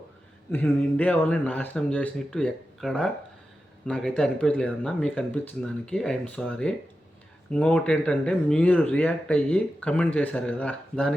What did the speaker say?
నేను ఇండియా వాళ్ళని నాశనం చేసినట్టు ఎక్కడా నాకైతే అనిపించలేదన్న. మీకు అనిపించిన దానికి I'm sorry. ఇంకొకటి ఏంటంటే మీరు రియాక్ట్ అయ్యి కమెంట్ చేశారు కదా, దానికి.